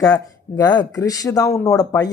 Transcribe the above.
இங்கே கிறிஷ் தான் உன்னோட பையன்.